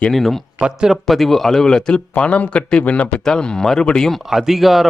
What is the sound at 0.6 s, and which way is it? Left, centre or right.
Speech, centre.